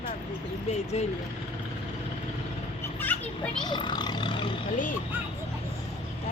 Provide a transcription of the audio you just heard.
બાપ દીકરી બે જોઈ લે. ભલી.